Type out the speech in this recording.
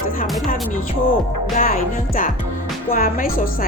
จะทำให้ท่านมีโชคได้เนื่องจากความไม่สดใส